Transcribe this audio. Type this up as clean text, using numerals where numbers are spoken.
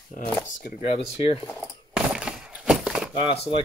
Just gonna grab this here. So like